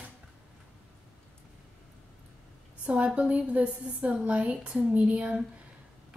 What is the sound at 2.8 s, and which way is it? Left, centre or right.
A woman's voice, centre.